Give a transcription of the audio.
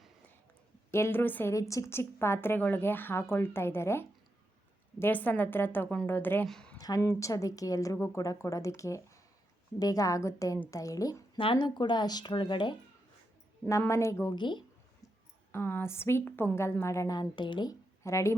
ಎಲ್ಲರೂ ಸೇರಿ ಚಿಕ್ಕ ಚಿಕ್ಕ ಪಾತ್ರೆಗಳಿಗೆ ಹಾಕೊಳ್ತಾ ಇದ್ದಾರೆ. ದೇವಸ್ಥಾನದ ಹತ್ರ ತೊಗೊಂಡೋದ್ರೆ ಹಂಚೋದಕ್ಕೆ, ಎಲ್ರಿಗೂ ಕೂಡ ಕೊಡೋದಕ್ಕೆ ಬೇಗ ಆಗುತ್ತೆ ಅಂತ ಹೇಳಿ. ನಾನು ಕೂಡ ಅಷ್ಟರೊಳಗಡೆ ನಮ್ಮನೆಗೆ ಹೋಗಿ ಸ್ವೀಟ್ ಪೊಂಗಲ್ ಮಾಡೋಣ ಅಂತೇಳಿ ರೆಡಿ.